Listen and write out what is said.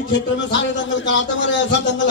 क्षेत्र में सारे दंगल कराते, मगर ऐसा दंगल।